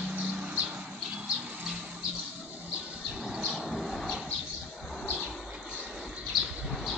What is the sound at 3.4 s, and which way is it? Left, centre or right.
Vehicle, centre.